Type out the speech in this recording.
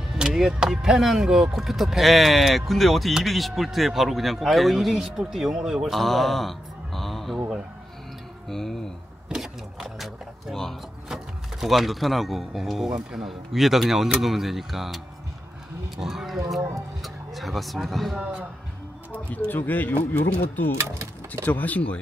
네, 이게 이 팬은 그 컴퓨터 팬. 예, 근데 어떻게 220V에 바로 그냥 꽂게 아, 이거 220V 용으로 요걸 산 거예요. 요거를. 오. 자, 요거 딱 와. 보관도 편하고. 오. 보관 편하고. 위에다 그냥 얹어 놓으면 되니까. 와. 잘 봤습니다. 이쪽에 요런 것도 직접 하신 거예요?